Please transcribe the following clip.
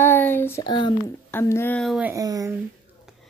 Guys, I'm new and.